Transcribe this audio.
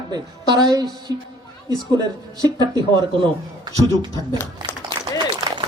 তারা এই স্কুলের শিক্ষার্থী হওয়ার কোনো সুযোগ থাকবে না।